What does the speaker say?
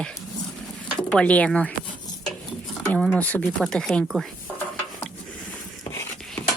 Полено. І воно собі потихеньку.